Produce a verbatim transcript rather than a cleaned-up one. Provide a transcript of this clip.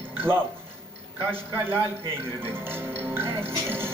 Lal. Kaşkalal peyniri dedik. Evet.